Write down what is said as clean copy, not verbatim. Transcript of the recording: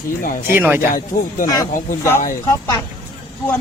ชี้หน่อย ชี้หน่อยจ้ะ ธูปตัวไหนของคุณยาย เขาปักตัว